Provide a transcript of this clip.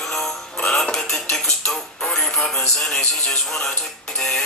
But I bet the dick was dope. Brody poppin' Xanax, he just wanna take the